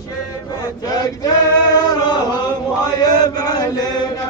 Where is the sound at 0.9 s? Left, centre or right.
Left.